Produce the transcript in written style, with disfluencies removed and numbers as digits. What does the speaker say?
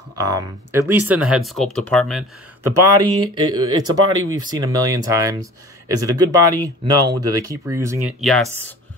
At least in the head sculpt department. The body, it's a body we've seen a million times. Is it a good body? No. Do they keep reusing it? Yes.